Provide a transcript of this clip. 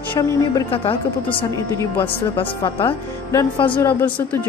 Syamimi berkata keputusan itu dibuat selepas Fatah dan Fazura bersetuju